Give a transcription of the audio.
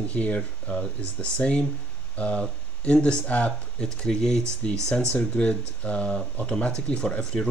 Here is the same. In this app, it creates the sensor grid automatically for every